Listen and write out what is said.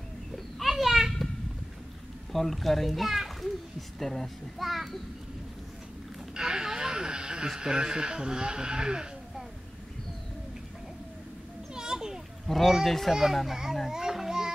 Fold करेंगे इस तरह से, इस तरह से फोल्ड करना है, रोल जैसा बनाना है ना।